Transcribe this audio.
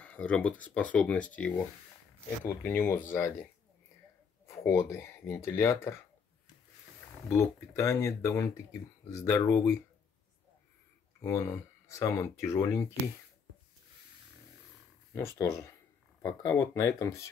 Работоспособности его. Это вот у него сзади входы, вентилятор, блок питания довольно-таки здоровый. Вон он, сам он тяжеленький. Ну что же, пока вот на этом все.